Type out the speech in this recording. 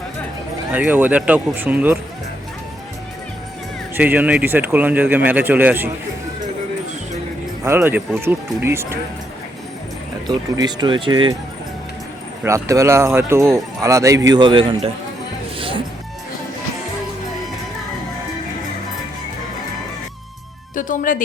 আজকে ওয়েদারটাও খুব সুন্দর, সেই জন্যই ডিসাইড করলাম যে আজকে ম্যালে চলে আসি। ভালো লাগছে, প্রচুর ট্যুরিস্ট, এত ট্যুরিস্ট রয়েছে। রাত্রেবেলা হয়তো আলাদাই ভিউ হবে এখানটায়। তো তোমরা।